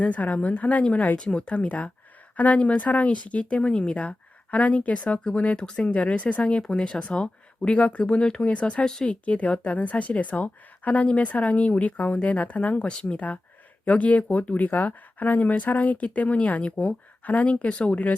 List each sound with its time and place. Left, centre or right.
0.0 s a woman's voice: left
8.8 s speech: centre
9.2 s a woman's voice: left